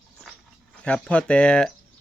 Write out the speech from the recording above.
ครับพอแต่